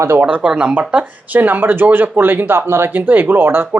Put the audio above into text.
আমাদের অর্ডার করার নাম্বারটা, সেই নাম্বারে যোগাযোগ করলে কিন্তু আপনারা কিন্তু এগুলো অর্ডার।